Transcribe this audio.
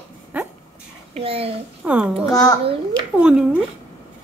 え？うん。 5。何？